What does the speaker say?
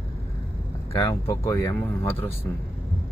Acá un poco, digamos, nosotros.